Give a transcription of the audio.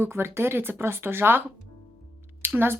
У квартирі це просто жах. У нас